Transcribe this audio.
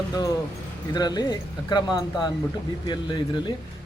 ಒಂದು ಇದರಲ್ಲಿ ಅಕ್ರಮ ಅಂತ ಅಂದ್ಬಿಟ್ಟು BPL ಇದರಲ್ಲಿ.